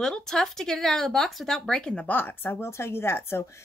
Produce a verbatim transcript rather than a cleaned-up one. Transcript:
A little tough to get it out of the box without breaking the box, I will tell you that. So